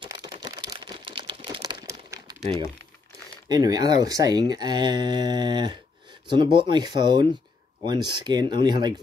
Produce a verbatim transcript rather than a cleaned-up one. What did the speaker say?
There you go. Anyway, as I was saying, uh, so when I bought my phone, one skin, I only had like